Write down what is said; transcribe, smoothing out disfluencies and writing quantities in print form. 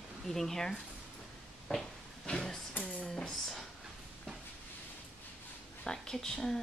Eating here. This is that kitchen.